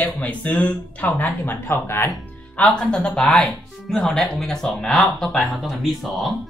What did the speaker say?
ບຄວາມໝາຍຊື່ເທົ່ານັ້ນທີ່ມັນເທົ່າກັນ. ເອົາ ຂັ້ນຕອນຕໍ່ໄປ ເມື່ອເຮົາໄດ້ໂອເມກາ 2 ແລ້ວ ຕໍ່ໄປເຮົາຕ້ອງການ V2.